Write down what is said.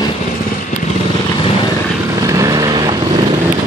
(no speech)